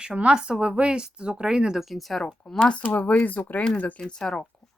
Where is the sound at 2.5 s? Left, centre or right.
Centre.